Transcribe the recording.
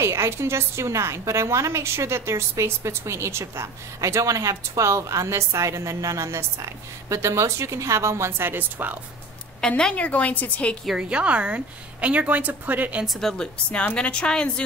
I can just do 9, but I want to make sure that there's space between each of them. I don't want to have 12 on this side and then none on this side, but the most you can have on one side is 12. And then you're going to take your yarn and you're going to put it into the loops. Now I'm going to try and zoom